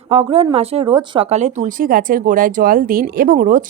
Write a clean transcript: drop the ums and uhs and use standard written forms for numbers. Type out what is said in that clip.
অগ্রহায়ণ মাসে রোজ সকালে তুলসী গাছের গোড়ায় জল দিন এবং রোজ।